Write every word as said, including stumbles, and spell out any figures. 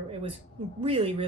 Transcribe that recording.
It was really, really